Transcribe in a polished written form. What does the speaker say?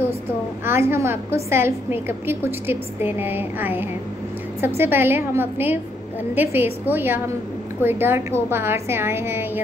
दोस्तों, आज हम आपको सेल्फ मेकअप की कुछ टिप्स देने आए हैं। सबसे पहले हम अपने गंदे फेस को, या हम कोई डर्ट हो बाहर से आए हैं या।